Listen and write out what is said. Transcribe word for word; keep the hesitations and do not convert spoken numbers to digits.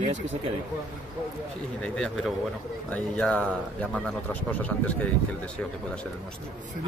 Es que se quede. Sí, la idea, pero bueno, ahí ya, ya mandan otras cosas antes que, que el deseo que pueda ser el nuestro.